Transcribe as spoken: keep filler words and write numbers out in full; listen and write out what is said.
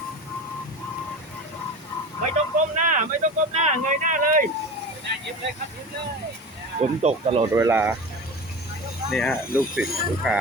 ไม่ต้องก้มหน้า ไม่ต้องก้มหน้า เงยหน้าเลย ยิ้มเลยครับยิ้มเลย ฝนตกตลอดเวลา เนี่ยฮะลูกศิษย์ลูกหา